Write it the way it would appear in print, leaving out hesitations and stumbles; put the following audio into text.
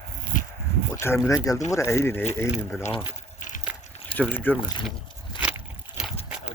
O təmirdən gəldim var ya, eğilin, eğilin belə ha. Kimse bizi görmesin. Ha.